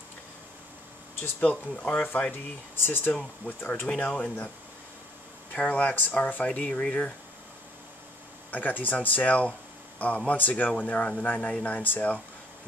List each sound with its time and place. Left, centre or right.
1.4 s speech: left
2.3 s speech: left
3.1 s speech: left
5.5 s speech: left
8.5 s speech: left